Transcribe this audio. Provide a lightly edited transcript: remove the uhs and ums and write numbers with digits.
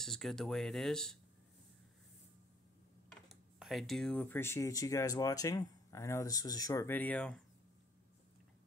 Is good the way it is. I do appreciate you guys watching. I know this was a short video.